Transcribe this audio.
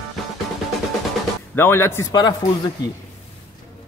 Dá uma olhada nesses parafusos aqui.